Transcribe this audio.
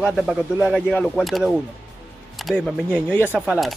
Para que tú le hagas llegar los cuartos de uno. Dime, mi niño, y esa falacia.